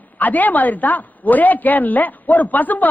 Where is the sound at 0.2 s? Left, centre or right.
Left.